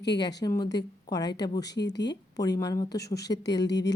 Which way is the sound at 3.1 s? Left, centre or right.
Centre.